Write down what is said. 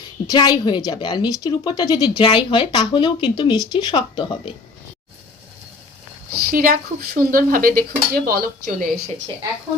Dry হয়ে যাবে। আর মিষ্টির উপরটা যদি ড্রাই হয় তাহলেও কিন্তু মিষ্টি শক্ত হবে। শিরা খুব সুন্দরভাবে দেখুন যে বলক চলে এসেছে। এখন